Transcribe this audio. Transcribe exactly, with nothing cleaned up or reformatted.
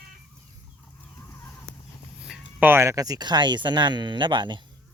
ปล่อยแล้วก็สิไข่สนั่นนะบาดนี้